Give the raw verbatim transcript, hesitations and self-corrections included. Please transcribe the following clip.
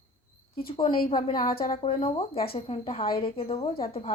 কিছুক্ষণ এইভাবে নাড়াচাড়া করে নেবো। গ্যাসের ফ্লেমটা হাই রেখে দেবো যাতে ভালো।